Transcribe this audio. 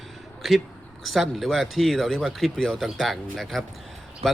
คลิปสั้นหรือว่าที่เราเรียกว่าคลิปเรียวต่างๆนะครับ